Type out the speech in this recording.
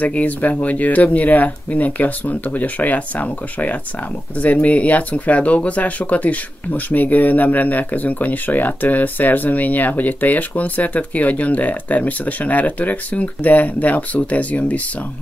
Egészben, hogy többnyire mindenki azt mondta, hogy a saját számok a saját számok. Azért mi játszunk feldolgozásokat is, most még nem rendelkezünk annyi saját szerzeménnyel, hogy egy teljes koncertet kiadjon, de természetesen erre törekszünk, de abszolút ez jön vissza.